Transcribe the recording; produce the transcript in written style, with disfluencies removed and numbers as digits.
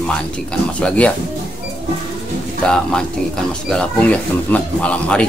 Mancing ikan mas lagi ya. Kita mancing ikan mas galapung ya teman-teman, malam hari.